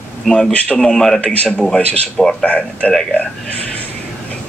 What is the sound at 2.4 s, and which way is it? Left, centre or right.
Speech, left.